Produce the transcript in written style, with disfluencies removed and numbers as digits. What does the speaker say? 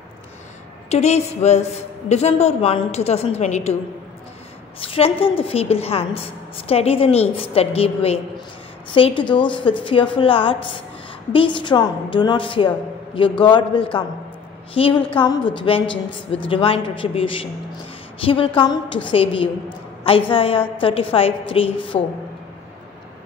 Today's verse, December 1, 2022. Strengthen the feeble hands, steady the knees that give way. Say to those with fearful hearts, be strong, do not fear. Your God will come. He will come with vengeance, with divine retribution. He will come to save you. Isaiah 35:3-4.